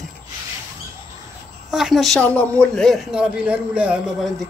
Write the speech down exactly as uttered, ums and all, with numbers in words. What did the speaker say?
إحنا ان شاء الله مولعين، حنا راه بينا الولاعه، ما باغيين ديك.